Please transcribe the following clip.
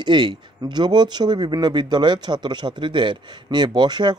এই যুব উৎসবে বিভিন্ন বিদ্যালয়ের ছাত্রছাত্রীদের নিয়ে বসে এক।